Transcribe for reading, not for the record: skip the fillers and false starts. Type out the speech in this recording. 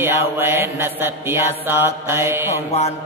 sadā sotthī bhavantu.